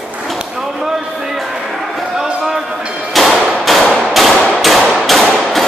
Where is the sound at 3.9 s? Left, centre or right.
Centre.